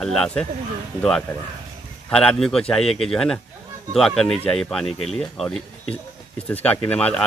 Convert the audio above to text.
अल्लाह से दुआ करें। हर आदमी को चाहिए कि जो है ना दुआ करनी चाहिए पानी के लिए। और इस्तिस्का की नमाज।